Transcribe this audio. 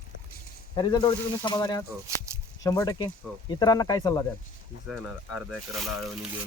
त्या रिझल्टवरती तुम्ही समाधानी आहात? हो. 100%? हो. इतरांना काय सल्ला द्याल? ही सांगणार, अर्धा एकराला आळवणी घेऊन.